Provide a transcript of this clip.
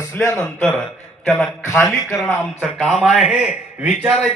बसल्यानंतर त्याला खाली करणं आमचं काम आहे. विचारायचं.